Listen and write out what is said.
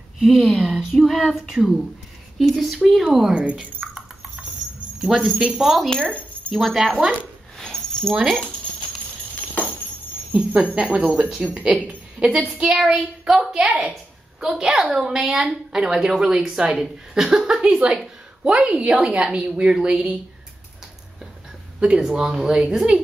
Yes, you have to. He's a sweetheart. You want this big ball here? You want that one? You want it? That one's a little bit too big. Is it scary? Go get it. Go get it, little man. I know, I get overly excited. He's like, why are you yelling at me, you weird lady? Look at his long legs. Isn't he